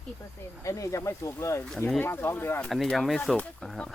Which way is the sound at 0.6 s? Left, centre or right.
Left.